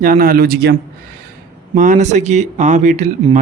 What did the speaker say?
ഞാൻ ആലോചിക്കാം. മാനസയ്ക്ക് ആ വീട്ടിൽ.